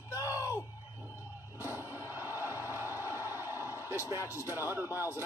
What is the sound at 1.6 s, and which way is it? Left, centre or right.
Music, right.